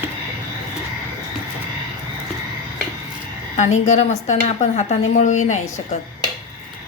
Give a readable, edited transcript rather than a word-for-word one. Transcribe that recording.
आणि गरम असताना आपण हाताने मळूही नाही शकत.